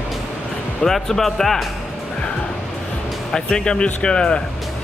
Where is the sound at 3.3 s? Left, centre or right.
Centre.